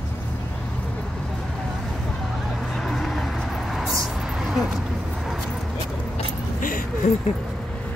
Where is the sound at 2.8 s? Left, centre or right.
Centre.